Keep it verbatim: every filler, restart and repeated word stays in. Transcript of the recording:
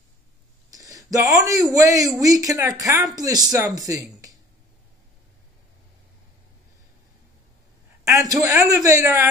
The only way we can accomplish something and to elevate our